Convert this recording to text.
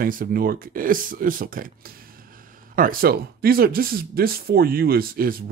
Saints of Newark. It's okay. All right, so this 4U is.